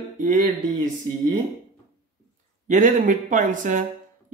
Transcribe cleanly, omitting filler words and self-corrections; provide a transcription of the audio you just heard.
ADC எது எது mid points?